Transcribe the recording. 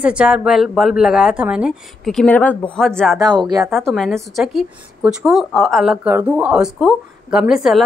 से 4 बल्ब लगाया था मैंने, क्योंकि मेरे पास बहुत ज़्यादा हो गया था, तो मैंने सोचा कि कुछ को अलग कर दूं और उसको गमले से अलग।